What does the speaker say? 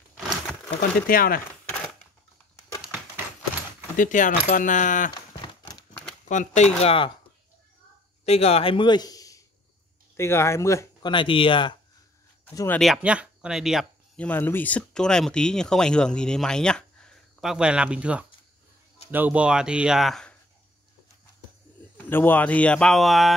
Có con tiếp theo này. Tiếp theo là con TG20. TG20. Con này thì nói chung là đẹp nhá. Con này đẹp nhưng mà nó bị sứt chỗ này một tí nhưng không ảnh hưởng gì đến máy nhá. Các bác về làm bình thường. Đầu bò thì bao.